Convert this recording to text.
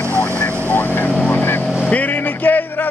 Πυρηνική.